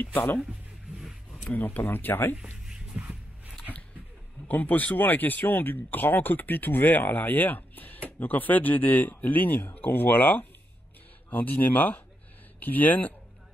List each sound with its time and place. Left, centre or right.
0.0 s speech: left
1.5 s speech: left
2.6 s music: centre
4.5 s speech: left